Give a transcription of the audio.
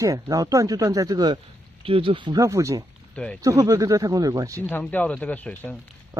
线，然后断就断在这个，就是这浮漂附近。对，这会不会跟这个太空有关系？经常钓的这个水深。